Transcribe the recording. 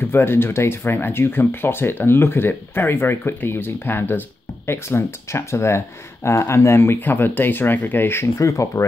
Convert it into a data frame, and you can plot it and look at it very, very quickly using pandas. Excellent chapter there. And then we cover data aggregation, group